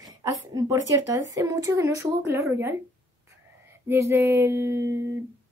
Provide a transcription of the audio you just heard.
Por cierto, hace mucho que no subo Clash Royale. Desde el...